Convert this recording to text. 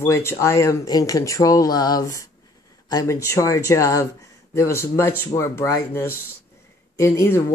Which I am in control of, I'm in charge of. There was much more brightness in either.